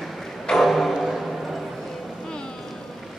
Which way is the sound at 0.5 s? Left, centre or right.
Centre.